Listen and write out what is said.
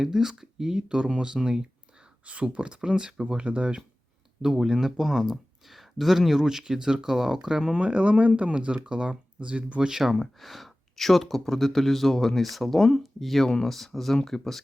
Диск і тормозний супорт. В принципі, виглядають доволі непогано. Дверні ручки і дзеркала окремими елементами, дзеркала з відбивачами. Чітко продеталізований салон. Є у нас замки.